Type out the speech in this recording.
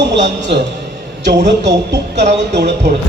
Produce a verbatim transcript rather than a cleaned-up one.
मुलांचं जेवढं कौतुक करावं तेवढं थोडं.